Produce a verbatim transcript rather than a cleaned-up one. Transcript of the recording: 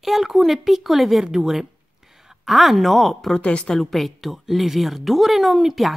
E alcune piccole verdure. Ah no, protesta Lupetto, le verdure non mi piacciono.